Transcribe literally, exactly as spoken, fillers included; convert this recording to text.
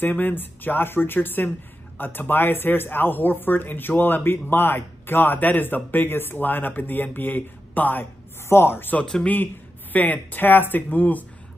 Simmons, Josh Richardson, uh, Tobias Harris, Al Horford, and Joel Embiid. My God, that is the biggest lineup in the N B A by far. So to me, fantastic move.